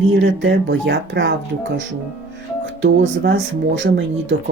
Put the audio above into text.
Вірите, бо я правду кажу. Хто з вас може мені